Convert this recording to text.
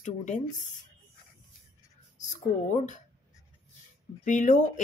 Students scored below